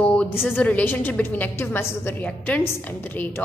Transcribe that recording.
So this is the relationship between active masses of the reactants and the rate.